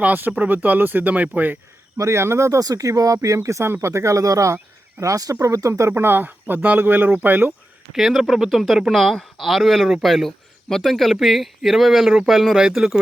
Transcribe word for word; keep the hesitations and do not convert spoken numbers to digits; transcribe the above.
రాష్ట్ర ప్రభుత్వాలు సిద్ధమైపోయాయి. మరి అన్నదాత సుఖీభవ, పిఎం కిసాన్ పథకాల ద్వారా రాష్ట్ర ప్రభుత్వం తరపున పద్నాలుగు వేల రూపాయలు, కేంద్ర ప్రభుత్వం తరపున ఆరు వేల రూపాయలు, మొత్తం కలిపి ఇరవై వేల రూపాయలను రైతులకు.